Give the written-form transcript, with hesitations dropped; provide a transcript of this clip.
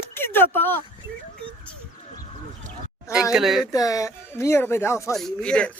ಎಂಕಲೆ ಮೀಯರ್ ಬೈದ, ಸಾರಿ. ಇದೆ.